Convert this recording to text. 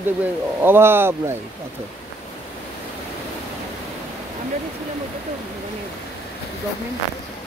দেখবে অভাব নাই পাথর। আমরা যে ছিলাম ওটা তো মানে গভর্নমেন্ট।